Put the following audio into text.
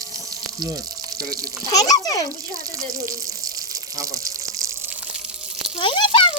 হয়ে গেছে। হয়ে গেছে।